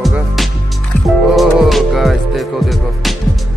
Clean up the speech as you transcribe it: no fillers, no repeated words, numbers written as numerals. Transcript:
होगा। ओह गाइस देखो देखो।